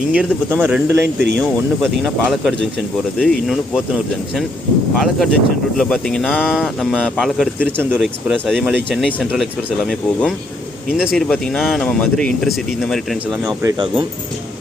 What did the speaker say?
இங்கேருந்து பார்த்தோம்னா ரெண்டு லைன் பிரியும். ஒன்று பார்த்தீங்கன்னா பாலக்காடு ஜங்ஷன் போகிறது, இன்னொன்று போத்தனூர் ஜங்ஷன். பாலக்காடு ஜங்ஷன் ரூட்டில் பார்த்தீங்கன்னா நம்ம பாலக்காடு திருச்செந்தூர் எக்ஸ்பிரஸ், அதே மாதிரி சென்னை சென்ட்ரல் எக்ஸ்பிரஸ் எல்லாமே போகும். இந்த சைடு பார்த்தீங்கன்னா நம்ம மதுரை இன்டர்சிட்டி இந்த மாதிரி ட்ரெயின்ஸ் எல்லாமே ஆப்ரேட் ஆகும்.